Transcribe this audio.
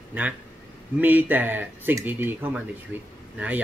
นะ มีแต่สิ่งดีๆเข้ามาในชีวิตนะ